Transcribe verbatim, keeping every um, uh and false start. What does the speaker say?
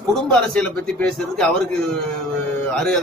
குடும்ப அரசியலை பத்தி பேசுறதுக்கு அவருக்கு அருகதை.